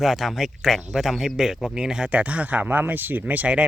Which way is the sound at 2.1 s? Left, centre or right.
Right.